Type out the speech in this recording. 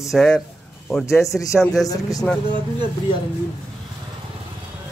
Share और जय श्री श्याम, जय श्री कृष्णा। बढ़िया रंगीन।